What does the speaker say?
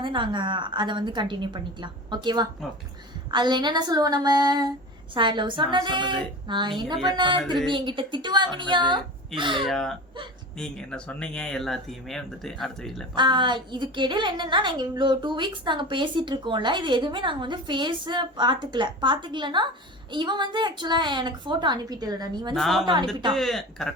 வந்து நாங்கள் அதை வந்து கண்டினியூ பண்ணிக்கலாம். ஓகேவா? ஓகே. அதில் என்னென்ன சொல்லுவோம் நம்ம? சார் லவ் சொன்னது, நான் என்ன நீங்க react பண்ணது, பண்ண, திரும்பி என்கிட்ட திட்டு வாங்கினியா இல்லையா, நீங்க என்ன சொன்னீங்க, எல்லாத்தையுமே வந்துட்டு அடுத்த வீடியோல. இதுக்கு இடையில என்னன்னா, நாங்கள் இவ்வளோ 2 வீக்ஸ் நாங்கள் பேசிட்டு இருக்கோம்ல, இது எதுவுமே நாங்கள் வந்து ஃபேஸு பார்த்துக்கலன்னா இவன் வந்து ஆக்சுவலாக எனக்கு ஃபோட்டோ அனுப்பிட்டு இல்லடா, நீ வந்து நான் ஃபோட்டோ அனுப்பிட்டான். வந்துட்டு.